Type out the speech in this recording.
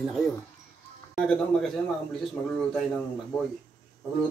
Na kayo. Magandang umaga sa inyo mga kabulisos, magluluto tayo ng baboy. Magluluto.